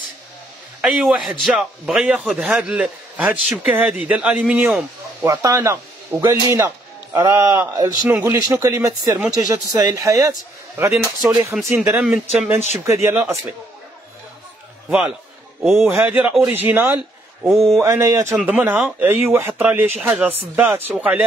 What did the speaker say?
اي واحد جا بغى ياخذ هاد الشبكة هادي ديال الالومنيوم وعطانا وقال لينا راه شنو نقول ليه، شنو كلمة السر منتجات تسهل الحياة، غادي نقصوا ليه 50 درهم من ثمن الشبكة ديالها الأصلي. voilà، وهذه راه original وانايا تنضمنها. اي واحد طرا ليه شي حاجة صدات وقع لها.